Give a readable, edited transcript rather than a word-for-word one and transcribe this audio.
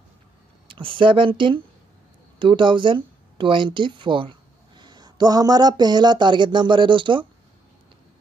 17 2024। तो हमारा पहला टारगेट नंबर है दोस्तों।